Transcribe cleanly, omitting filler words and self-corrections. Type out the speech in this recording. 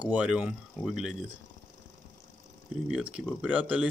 Аквариум выглядит. Креветки попрятались.